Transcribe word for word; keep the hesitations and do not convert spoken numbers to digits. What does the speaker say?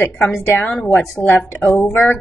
It comes down, what's left over.